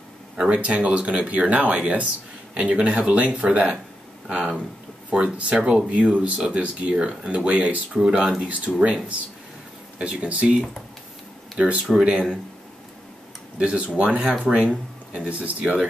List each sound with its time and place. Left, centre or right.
0.5 s speech: right
5.1 s speech: right
8.0 s speech: centre
9.9 s speech: right
11.5 s speech: right
13.6 s speech: right